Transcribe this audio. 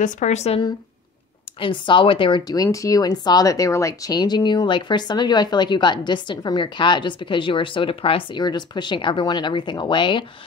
This person and saw what they were doing to you and saw that they were like changing you. Like for some of you, I feel like you got distant from your cat just because you were so depressed that you were just pushing everyone and everything away.